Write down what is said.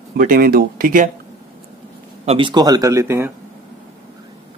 बटे में 2, ठीक है। अब इसको हल कर लेते हैं।